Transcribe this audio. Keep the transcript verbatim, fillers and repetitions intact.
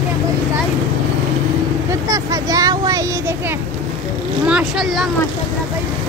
भाई गाइस कितना सजाया हुआ है ये देखें, माशाल्लाह माशाल्लाह भाई।